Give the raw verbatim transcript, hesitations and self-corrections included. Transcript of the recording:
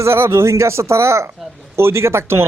যারা রোহিঙ্গা আছে তারা ওইদিকে থাকতো মনে।